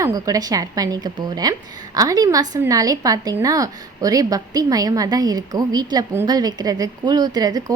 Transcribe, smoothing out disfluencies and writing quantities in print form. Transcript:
உங்கள் கூட ஷேர் பண்ணிக்க போகிறேன். ஆடி மாதம்னாலே பார்த்திங்கன்னா ஒரே பக்தி மயமாக தான் இருக்கும். வீட்டில் பொங்கல் வைக்கிறது, கூழ் ஊற்றுறது,